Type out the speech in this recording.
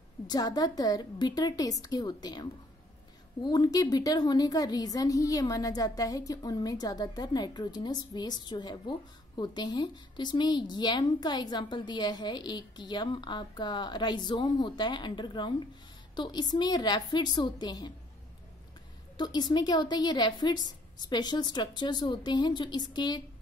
ज्यादातर bitter taste के होते हैं। वो उनके बिटर होने का रीजन ही ये माना जाता है कि उनमें ज्यादातर नाइट्रोजनस वेस्ट जो है वो होते हैं। तो इसमें यम का एग्जाम्पल दिया है, एक यम आपका राइजोम होता है अंडरग्राउंड, तो इसमें रैफिड्स होते हैं। तो इसमें क्या होता है, ये रैफिड्स स्पेशल स्ट्रक्चर्स होते हैं जो इसके